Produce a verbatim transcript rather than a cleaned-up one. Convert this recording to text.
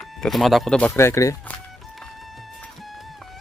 तर तुम्हाला दाखवतो बकऱ्या इकडे.